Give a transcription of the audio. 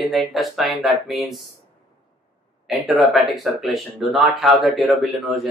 In the intestine, that means enterohepatic circulation. Do not have that urobilinogen.